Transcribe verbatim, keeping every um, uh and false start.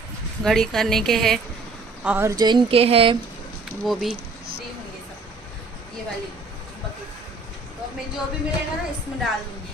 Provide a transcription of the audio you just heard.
घड़ी करने के हैं और जो इनके हैं वो भी होंगे सब। ये वाली बकेट तो मैं जो भी मिलेगा ना, इसमें डाल दूँगी।